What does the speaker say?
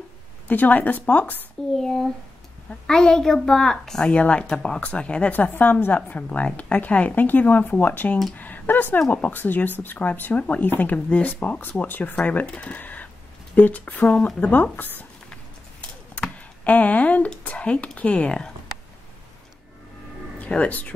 Did you like this box? Yeah. I like your box. Oh, you like the box. Okay, that's a thumbs up from Blake. Okay, thank you everyone for watching. Let us know what boxes you're subscribed to and what you think of this box. What's your favorite bit from the box? And take care. Okay, let's try.